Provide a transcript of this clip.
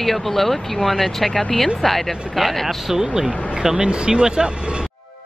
Video below if you want to check out the inside of the cottage. Yeah, absolutely. Come and see what's up.